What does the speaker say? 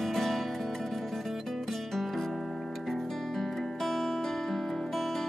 (no speech)